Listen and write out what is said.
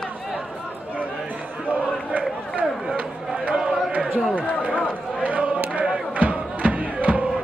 Giallo.